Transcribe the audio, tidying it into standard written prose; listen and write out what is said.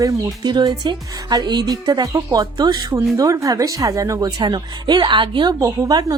মূর্তি রয়েছে। আর এই দিকটা দেখো কত সুন্দরভাবে সাজানো গোছানো। এর আগেও বহুবার।